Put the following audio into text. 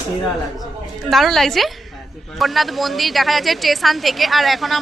দারুণ লাগছে। জগন্নাথ মন্দির দেখা যাচ্ছে স্টেশন থেকে। আর এখন।